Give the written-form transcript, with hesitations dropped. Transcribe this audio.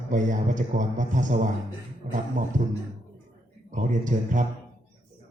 ไวยาวัจกรวัดท่าสว่างรับมอบทุน ขอเรียนเชิญครับ